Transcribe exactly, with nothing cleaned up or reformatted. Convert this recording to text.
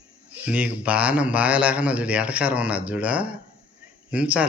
నీకు బాణం బాగా లేకున్నా చూడు, ఎటకారం ఉన్నది చూడ, ఇంచాలి.